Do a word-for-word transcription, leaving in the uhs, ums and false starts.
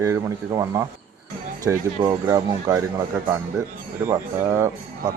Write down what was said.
ഏഴ് മണിക്കൊക്കെ വന്നാൽ സ്റ്റേജ് പ്രോഗ്രാമും കാര്യങ്ങളൊക്കെ കണ്ട് ഒരു പത്ത്.